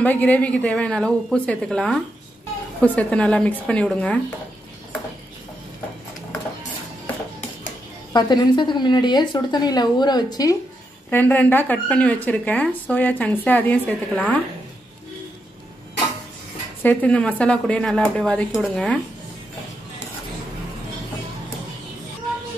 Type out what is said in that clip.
நம்ம கிரேவிக்கு தேவையான அளவு உப்பு சேர்த்துக்கலாம். உப்பு சேர்த்து நல்லா மிக்ஸ் பண்ணி விடுங்க. 10 நிமிஷத்துக்கு முன்னாடியே சுடு தண்ணியில் ஊற வச்சு ரெண்டு ரெண்டாக கட் பண்ணி வச்சுருக்கேன் சோயா சங்க்ஸை, அதையும் சேர்த்துக்கலாம். சேர்த்து இந்த மசாலா கூடயே நல்லா அப்படியே வதக்கி விடுங்க.